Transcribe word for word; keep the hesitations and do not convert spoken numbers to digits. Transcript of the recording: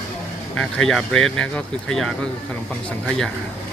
นะ kaya bread เนี่ยก็คือ kaya ก็คือขนมปังสังขยา